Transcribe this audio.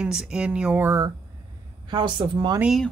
In your house of money.